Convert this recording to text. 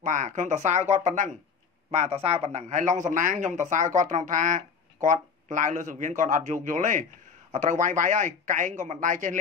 បាទខ្ញុំតសើគាត់ប៉ុណ្ណឹងបាទតសើប៉ុណ្ណឹងហើយឡុងសំណាងខ្ញុំតសើគាត់ត្រង់ថាគាត់ឡើងលើសង្វៀនគាត់អត់យោគយល់ទេអត់ត្រូវវាយវាយហើយកែងក៏មិនដែរចេះ។